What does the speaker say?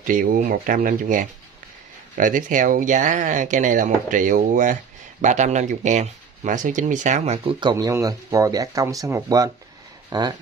1.150.000. Rồi tiếp theo giá cây này là 1.350.000, mã số 96, mã cuối cùng nha mọi người. Vòi bẻ cong sang một bên. Đó.